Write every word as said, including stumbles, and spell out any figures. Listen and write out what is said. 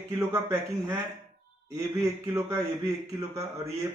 एक किलो का पैकिंग है, ये भी एक किलो का, ये भी एक किलो का, और ये।